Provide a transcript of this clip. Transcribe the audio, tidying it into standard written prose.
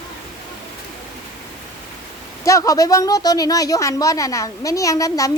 เจ้าเข้าไปเบิ่งดูตัวน้อยๆ อยู่หั่นบ่นั่นน่ะ แม่นอีหยังดำๆ